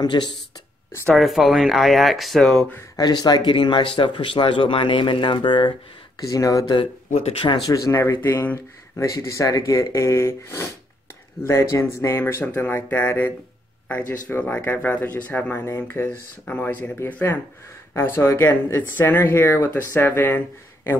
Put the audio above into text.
I'm just started following Ajax, so I just like getting my stuff personalized with my name and number, because you know, with the transfers and everything, unless you decide to get a Legends name or something like that, I just feel like I'd rather just have my name because I'm always going to be a fan. So again, it's center here with a 7 and